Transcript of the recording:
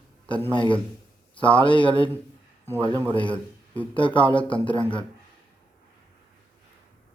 தன்மைகள், சாலைகளின் வழிமுறைகள், யுத்த கால தந்திரங்கள்.